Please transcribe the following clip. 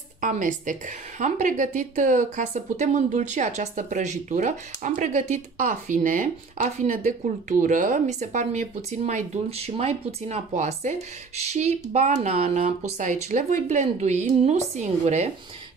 Amestec. Am pregătit, ca să putem îndulci această prăjitură, am pregătit afine, afine de cultură, mi se par mie puțin mai dulci și mai puțin apoase, și banană am pus aici. Le voi blendui, nu singure,